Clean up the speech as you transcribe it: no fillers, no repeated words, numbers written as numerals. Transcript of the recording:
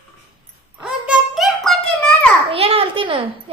ಏನೋ ತಿನ್ನು.